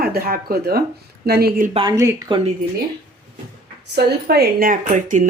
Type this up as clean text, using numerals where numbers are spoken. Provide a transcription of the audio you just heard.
ಅದು ಹಾಕೋದು. ನಾನೀಗ ಇಲ್ಲಿ ಬಾಣಲಿ ಇಟ್ಕೊಂಡಿದ್ದೀನಿ. ಸ್ವಲ್ಪ ಎಣ್ಣೆ ಹಾಕ್ಕೊಳ್ತೀನಿ.